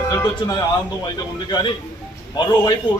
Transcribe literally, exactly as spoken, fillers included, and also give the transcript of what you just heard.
Result వచ్చిన ఆనందం అయితే ఉంది, కానీ మరోవైపు.